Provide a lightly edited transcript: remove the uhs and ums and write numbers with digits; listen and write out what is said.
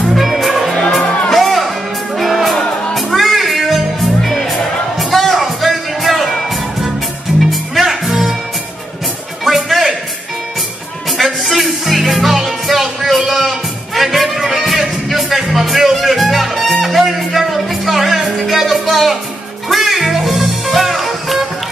Love. Real love, ladies and gentlemen. Now, Renee and CC, they call themselves Real Love, and they do the itch just make them a little bit better. Ladies and gentlemen, put your hands together for Real Love.